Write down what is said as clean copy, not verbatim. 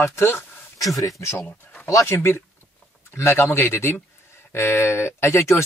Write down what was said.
Artıq küfr etmiş olur. Lakin bir məqamı qeyd edim. Əgər